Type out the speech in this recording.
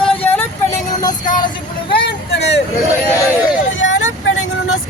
చేయాలి. పెండింగ్ ఉన్న స్కాలర్షిప్లు వెంటనే విడుదల చేయాలి. పెండింగ్ ఉన్న.